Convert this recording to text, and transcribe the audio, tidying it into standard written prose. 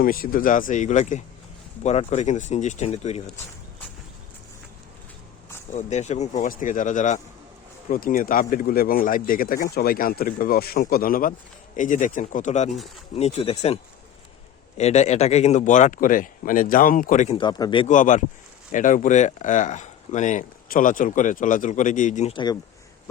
মিশ্রিত যা আছে এইগুলাকে ভরাট করে কিন্তু সিএনজি স্ট্যান্ডে তৈরি হচ্ছে। তো দেশ এবং প্রবাস থেকে যারা যারা প্রতিনিয়ত আপডেটগুলো এবং লাইভ দেখে থাকেন সবাইকে আন্তরিকভাবে অসংখ্য ধন্যবাদ। এই যে দেখছেন কতটা নিচু, দেখছেন, এটাকে কিন্তু ভরাট করে মানে জাম করে কিন্তু আপনার বেগও আবার এটার উপরে মানে চলাচল করে গিয়ে এই জিনিসটাকে।